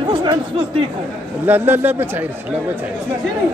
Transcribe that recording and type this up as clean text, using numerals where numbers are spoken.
واش ما عند خدود ديكم؟ لا لا لا ما تعيرش، لا ما تعيرش. سمعتيني؟